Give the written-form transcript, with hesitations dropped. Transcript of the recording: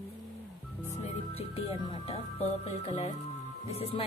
It's very pretty అనమాట, purple colour. This is my